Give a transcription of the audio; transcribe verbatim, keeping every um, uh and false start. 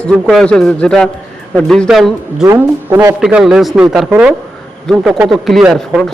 Zoom করা হয়েছে, যেটা ডিজিটাল জুম, কোনো অপটিক্যাল লেন্স নেই, তারপরেও জুমটা কত ক্লিয়ার।